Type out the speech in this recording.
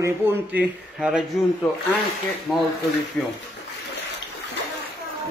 Punti ha raggiunto anche molto di più.